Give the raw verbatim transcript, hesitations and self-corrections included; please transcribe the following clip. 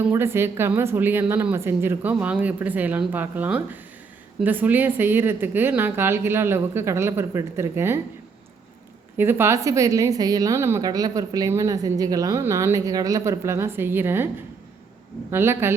கூட சேர்க்காம சுழியம் தான் நம்ம செஞ்சுருக்கோம். வாங்க எப்படி செய்யலாம்னு பார்க்கலாம். இந்த சுழியம் செய்கிறதுக்கு நான் கால் கிலோ அளவுக்கு கடலைப்பருப்பு எடுத்திருக்கேன். இது பாசி பயிர்லேயும் செய்யலாம், நம்ம கடலைப்பருப்புலேயுமே நான் செஞ்சுக்கலாம். நான் இன்றைக்கி கடலைப்பருப்பில் தான் செய்கிறேன். நல்லா கழு.